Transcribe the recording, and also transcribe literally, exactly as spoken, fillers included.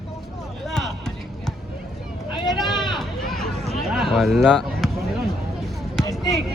Wala.